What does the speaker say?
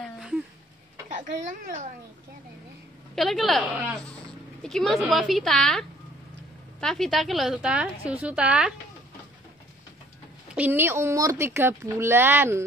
Gak gelem lho wong iki arene. Kele kele. Iki mas apa Vita? Ta Vita ki lho ta, susu ta. Ini umur 3 bulan.